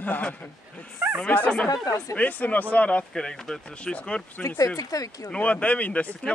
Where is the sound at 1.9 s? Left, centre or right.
Left.